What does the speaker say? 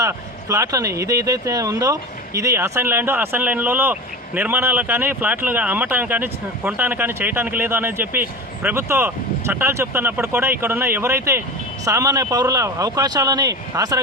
ప్లాట్లని ఇది ఏదైతే ఉందో ఇది assign land, assign ల్యాండ్లలో నిర్మాణాలు కానీ ప్లాట్లు అమ్మటానికి కానీ కొనటానికి కానీ చేయటానికి లేదు అని చెప్పి ప్రభుత్వ చట్టాలు చెప్తున్నప్పుడు కూడా ఇక్కడున్న ఎవరైతే సామాన్య పౌరుల అవకాశాలని ఆసరా.